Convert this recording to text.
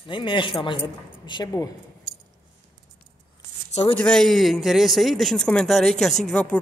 Nem mexe, não, mas a bicha é boa. Se alguém tiver aí interesse aí, deixa nos comentários aí que assim que tiver.